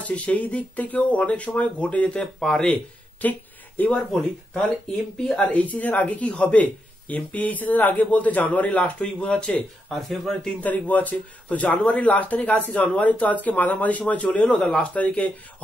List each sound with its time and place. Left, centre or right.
0.0 s speech: left
3.3 s a sound: left
3.9 s speech: centre
5.3 s speech: left
9.9 s speech: centre
10.6 s speech: left